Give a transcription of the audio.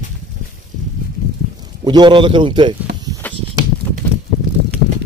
ودي وراها ذكر وانتاي.